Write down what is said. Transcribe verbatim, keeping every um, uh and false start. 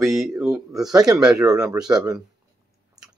The, the second measure of number seven.